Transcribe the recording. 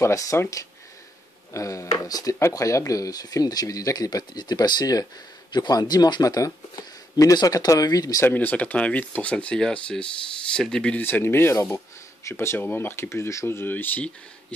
Sur la 5. C'était incroyable, ce film de chez Vegeta qui était passé, je crois, un dimanche matin. 1988, mais ça, 1988 pour Saint Seiya, c'est le début du dessin animé. Alors bon, je sais pas s'il y a vraiment marqué plus de choses ici.